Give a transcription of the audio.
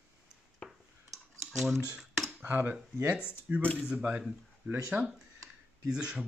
Und habe jetzt über diese beiden Löcher diese